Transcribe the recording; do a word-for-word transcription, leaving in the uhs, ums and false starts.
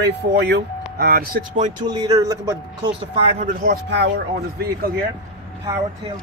For you. Uh, the six point two liter, looking about close to five hundred horsepower on this vehicle here. Power tail.